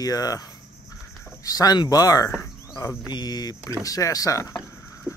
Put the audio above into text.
Sandbar of the Princesa.